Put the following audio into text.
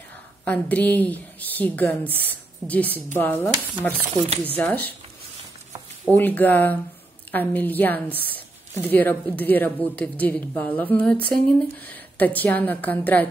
Андрей Хиганс, 10 баллов, морской пейзаж. Ольга Амельянц, две работы в 9 баллов мной оценены. Татьяна Кондратьева.